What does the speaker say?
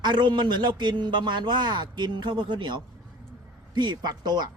อารมณ์มันเหมือนเรากินประมาณว่ากินข้าวโพดข้าวเหนียว พี่ฝักโตอ่ะ